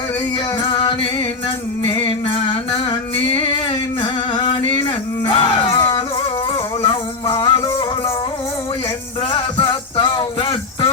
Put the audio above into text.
நானே நன்னே நானே நானே நன்னா. ஆலோலம் ஆலோலம் என்ற சத்தம்.